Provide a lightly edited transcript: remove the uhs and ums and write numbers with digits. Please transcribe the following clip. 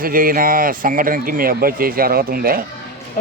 జరిగిన సంఘటనకి మీ అబ్బాయి చేసే అర్హత ఉందా?